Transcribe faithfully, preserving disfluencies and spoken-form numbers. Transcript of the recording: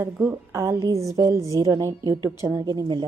ಎಲ್ಲರಿಗೂ All Is Well zero nine YouTube ಚಾನಲ್ಗೆ ನಿಮ್ಮೆಲ್ಲ.